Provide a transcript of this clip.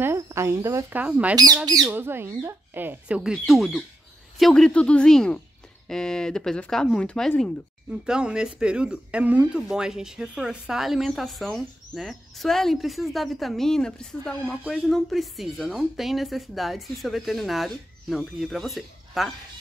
Né? Ainda vai ficar mais maravilhoso ainda. É, seu gritudo, seu gritudozinho. É, depois vai ficar muito mais lindo. Então, nesse período, é muito bom a gente reforçar a alimentação, né? Suelen, precisa dar vitamina, precisa dar alguma coisa? Não precisa, não tem necessidade se seu veterinário não pedir pra você, tá?